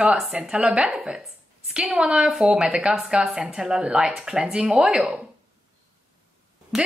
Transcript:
Centella benefits. Skin 104 Madagascar Centella Light Cleansing Oil.